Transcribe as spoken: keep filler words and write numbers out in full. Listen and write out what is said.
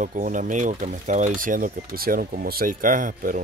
Con un amigo que me estaba diciendo que pusieron como seis cajas, pero